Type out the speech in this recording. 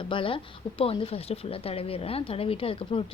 டப்பாவில் உப்பை வந்து ஃபஸ்ட்டு ஃபுல்லாக தடவிடுறேன். தடவிட்டு அதுக்கப்புறம் ஒரு